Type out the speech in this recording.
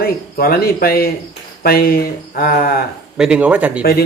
ในกรณีไป ไปดึงออกมาจากดิน ไปดึง